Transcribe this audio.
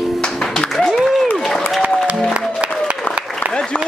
Yeah, Julie.